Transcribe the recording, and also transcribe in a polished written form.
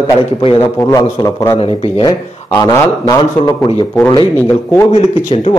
கடைக்கு போய் ஏதாவது பொருள் வாங்க சொல்ல போறான்னு நினைப்பீங்க. ஆனால் நான் சொல்லக்கூடிய பொருளை நீங்கள் கோவிலுக்கு சென்று